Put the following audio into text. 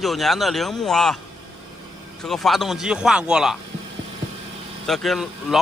9年的铃木啊，这个发动机换过了，这跟老。